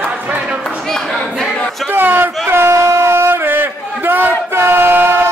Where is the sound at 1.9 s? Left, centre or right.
Right.